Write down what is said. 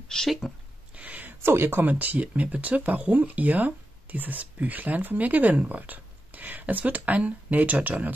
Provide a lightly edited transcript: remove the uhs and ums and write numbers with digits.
Schicken. So, ihr kommentiert mir bitte, warum ihr dieses Büchlein von mir gewinnen wollt. Es wird ein Nature Journal.